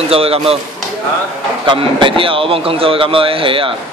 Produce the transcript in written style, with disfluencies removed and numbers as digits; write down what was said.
做伙敢好？共白铁仔乌蠓囥做伙敢好？彼虾仔。